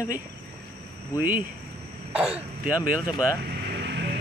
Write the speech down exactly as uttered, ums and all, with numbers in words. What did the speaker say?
Wih, diambil coba.